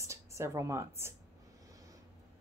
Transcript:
Several months.